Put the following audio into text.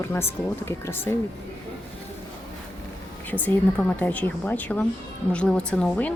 Чорне скло, таке красиве. Що це я не пам'ятаю, чи їх бачила. Можливо, це новинка.